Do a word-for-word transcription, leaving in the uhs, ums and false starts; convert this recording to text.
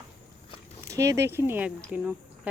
খেয়ে দেখিনি একদিনও।